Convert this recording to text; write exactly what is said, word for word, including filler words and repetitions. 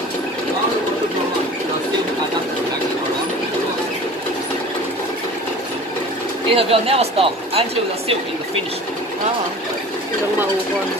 It will never stop until the silk is finished. Oo. Hanggang maubos.